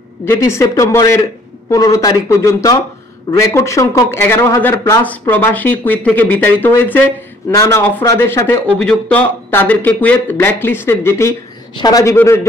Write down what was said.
যেটি সেপ্টেম্বরের 15 তারিখ পর্যন্ত রেকর্ড সংখ্যক 11,000 প্লাস প্রবাসী কুয়েত থেকে বিতাড়িত হয়েছে। নানা অপরাধের সাথে অভিযুক্ত তাদেরকে কুয়েত ব্ল্যাকলিস্টেড, যেটি সারা জীবনের।